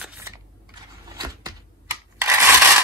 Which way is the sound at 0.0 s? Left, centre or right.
Centre.